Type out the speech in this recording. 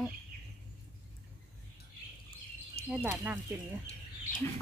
ในบาตรน้ำเต็มอยู่